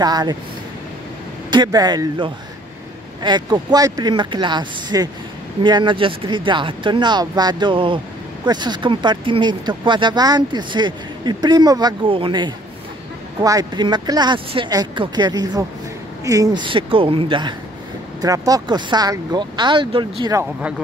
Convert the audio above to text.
Che bello! Ecco, qua in prima classe mi hanno già sgridato. No, vado questo scompartimento qua davanti, se il primo vagone qua in prima classe, ecco che arrivo in seconda. Tra poco salgo al Girovago.